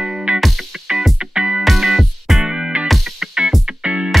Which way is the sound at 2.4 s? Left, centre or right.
Right.